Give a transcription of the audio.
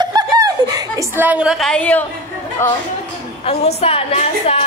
Islang ra kayo. Oh. Ang usa nasa.